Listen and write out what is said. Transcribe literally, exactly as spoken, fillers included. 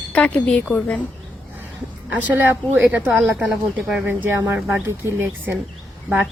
কাকে বিয়ে করবেন? আসলে আপু, এটা তো আল্লাহ তাআলা বলতে পারবেন যে আমার ভাগ্যে কি লেখছেন বা।